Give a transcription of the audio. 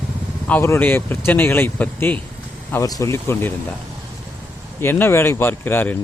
அவருடைய பிரச்சனைகளை பற்றி அவர் சொல்லிக் கொண்டிருந்தார். என்ன வேலை பார்க்கிறார்?